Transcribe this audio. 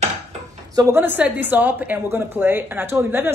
So we're gonna set this up and we're gonna play. And I told him, let me.